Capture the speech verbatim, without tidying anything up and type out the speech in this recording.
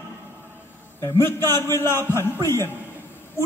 แต่เมื่อการเวลาผันเปลี่ยน